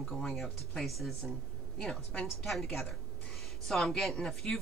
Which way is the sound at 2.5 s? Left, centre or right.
Centre.